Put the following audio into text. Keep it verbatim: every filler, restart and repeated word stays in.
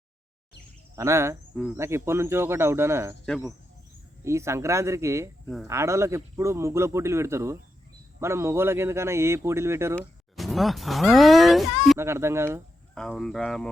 అన్నా, నాకు ఎప్పటి నుంచో ఒక డౌట్ అన్నా. చెప్పు. ఈ సంక్రాంతికి ఆడవాళ్ళకి ఎప్పుడు ముగ్గుల పోటీలు పెడతారు, మనం మగోళ్ళకి ఎందుకన్నా ఏ పోటీలు పెట్టారు? నాకు అర్థం కాదు. అవునరా.